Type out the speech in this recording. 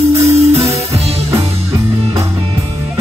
(no speech)